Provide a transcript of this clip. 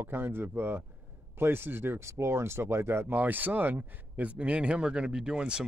Kinds of places to explore and stuff like that. My son is, me and him are going to be doing some